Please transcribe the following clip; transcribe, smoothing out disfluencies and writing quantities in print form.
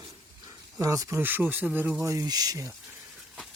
Раз пройшовся, дориваю ще.